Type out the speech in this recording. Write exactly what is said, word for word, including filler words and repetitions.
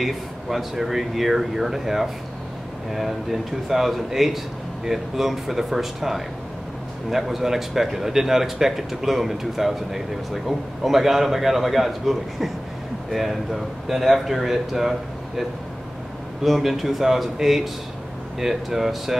Leaf once every year, year and a half. And in two thousand eight, it bloomed for the first time. And that was unexpected. I did not expect it to bloom in two thousand eight. It was like, oh, oh my God, oh my God, oh my God, it's blooming. And uh, then after it, uh, it bloomed in two thousand eight, it uh, sent